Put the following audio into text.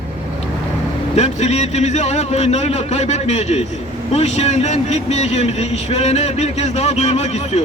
Temsiliyetimizi ayak oyunlarıyla kaybetmeyeceğiz. Bu iş yerinden gitmeyeceğimizi işverene bir kez daha duyurmak istiyoruz.